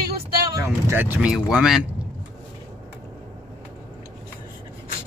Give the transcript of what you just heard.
Gustavo. Don't judge me, woman.